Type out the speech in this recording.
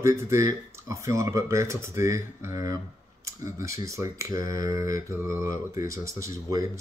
Update today, I'm feeling a bit better today, and this is like, what day is this? This is Wednesday.